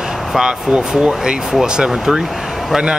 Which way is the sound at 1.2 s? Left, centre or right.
Centre.